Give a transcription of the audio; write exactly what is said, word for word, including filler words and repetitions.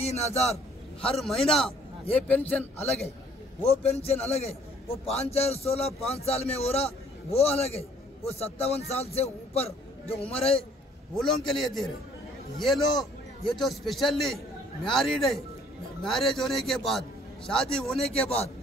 तीन हजार हर महीना। ये पेंशन अलग है, वो पेंशन अलग है, वो पाँच हजार सोलह पाँच साल में हो रहा वो अलग है, वो सत्तावन साल से ऊपर जो उम्र है वो लोगों के लिए दे रहे। ये लोग ये जो स्पेशली मैरिड है, मैरिज होने के बाद, शादी होने के बाद।